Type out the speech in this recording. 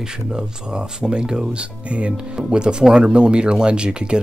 Of flamingos, and with a 400 millimeter lens you could get